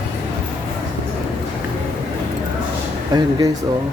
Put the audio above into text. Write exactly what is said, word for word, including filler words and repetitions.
Ayun guys, oh.